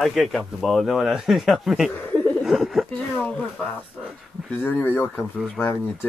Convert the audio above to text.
I get comfortable. No one else can help me. Because you're an awkward bastard. Because the only way you're comfortable is by having your dick.